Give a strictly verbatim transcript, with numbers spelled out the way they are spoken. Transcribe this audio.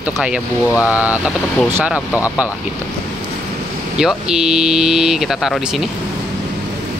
Itu kayak buat apa tuh, pulsar atau apalah gitu. Yoi, kita taruh di sini.